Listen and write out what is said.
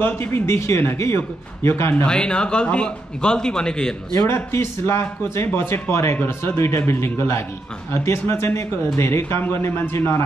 गल्ती पनि देखिएन कि यो काण्डमा। होइन, गल्ती भनेको हेर्नुहोस्, एउटा 30 लाखको चाहिँ बजेट परेको रहेछ दुईटा बिल्डिङको लागि। त्यसमा चाहिँ नि धेरै काम गर्ने मान्छे।